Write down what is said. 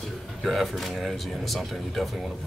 Your effort and your energy into something, you definitely want to